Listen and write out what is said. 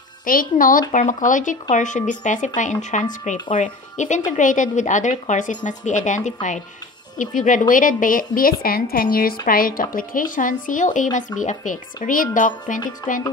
Take note, pharmacology course should be specified in transcript, or if integrated with other course, it must be identified. If you graduated BSN 10 years prior to application, COA must be affixed. Read Doc 20 to 21.